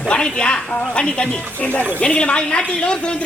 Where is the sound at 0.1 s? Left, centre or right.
Left.